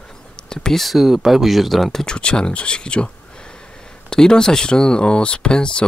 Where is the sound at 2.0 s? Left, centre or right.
Centre.